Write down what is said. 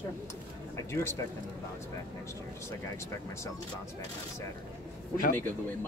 I do expect them to bounce back next year, just like I expect myself to bounce back on Saturday. What do you make of the way